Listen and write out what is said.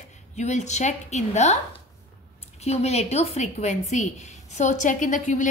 You will check in the cumulative frequency. So check in the cumulative.